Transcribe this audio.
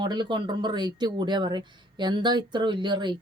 Model കൊണ്ടുവരുമ്പോൾ rate കൂടിയാൽ പറയും, എന്താ ഇത്ര വലിയ റേറ്റ്.